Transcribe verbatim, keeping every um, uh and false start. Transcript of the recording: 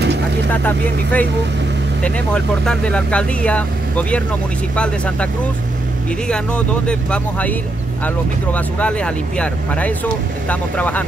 Aquí está también mi Facebook. Tenemos el portal de la alcaldía, Gobierno Municipal de Santa Cruz, y díganos dónde vamos a ir a los microbasurales a limpiar. Para eso estamos trabajando.